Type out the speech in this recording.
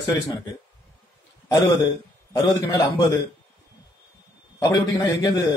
சர்வீஸ்மேனுக்கு 60, 60க்கு மேல 50, அப்படி விட்டீங்கன்னா எங்கேருந்து?